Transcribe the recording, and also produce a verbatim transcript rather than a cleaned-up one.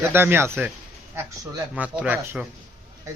দামি আছে। একশো। মাত্র একশো।